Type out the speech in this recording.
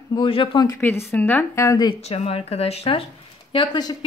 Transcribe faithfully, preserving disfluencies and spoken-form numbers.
Bu Japon küpelisinden elde edeceğim arkadaşlar. Yaklaşık